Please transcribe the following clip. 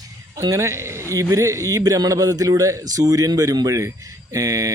അങ്ങനെ ഇവർ ഈ ഭ്രമണപഥത്തിലൂടെ സൂര്യൻ വരുമ്പോൾ.